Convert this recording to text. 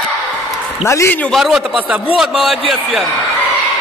На линию ворота поставь. Вот, молодец, Ян.